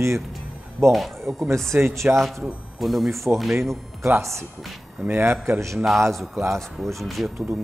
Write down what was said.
Bom, eu comecei teatro quando eu me formei no clássico. Na minha época era ginásio clássico, hoje em dia tudo.